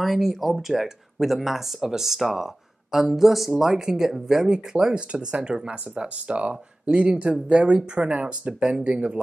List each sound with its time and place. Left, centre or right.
0.0 s speech: centre
5.1 s speech: right